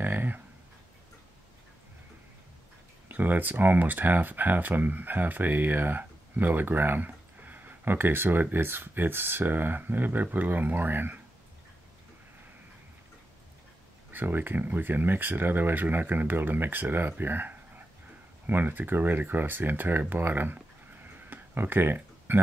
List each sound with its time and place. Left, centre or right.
0.0 s a sound: right
3.1 s speech: right
14.1 s speech: right